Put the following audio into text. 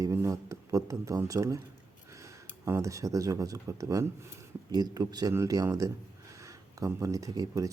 বিভিন্ন প্রত্যন্ত অঞ্চলে আমাদের সাথে যোগাযোগ করতে পারেন। ইউটিউব চ্যানেলটি আমাদের কোম্পানি থেকেই পরিচালিত।